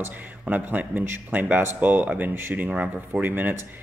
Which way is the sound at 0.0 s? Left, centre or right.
Right.